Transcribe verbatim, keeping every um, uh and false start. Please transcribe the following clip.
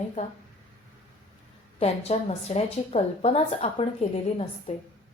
नाही का? त्यांच्या नसण्याची कल्पनाच आपण केलेली नसते.